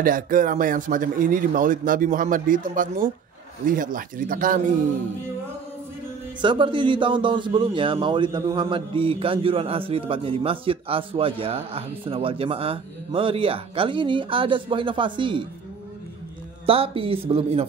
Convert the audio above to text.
Ada keramaian semacam ini di Maulid Nabi Muhammad di tempatmu? Lihatlah cerita kami. Seperti di tahun-tahun sebelumnya, Maulid Nabi Muhammad di Kanjuruhan Asri, tepatnya di Masjid Aswaja Ahlus Sunnah wal Jamaah, meriah. Kali ini ada sebuah inovasi. Tapi sebelum inovasi